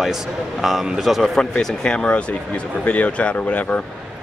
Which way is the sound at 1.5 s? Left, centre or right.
Centre.